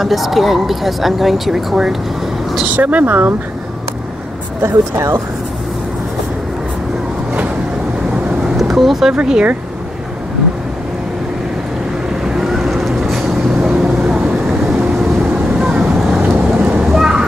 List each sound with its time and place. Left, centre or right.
0.0 s speech: centre
2.7 s speech: right
4.6 s speech: right
8.5 s vehicle: centre
9.1 s speech: centre
12.4 s vehicle: centre
13.7 s vehicle: centre
16.9 s a sound: centre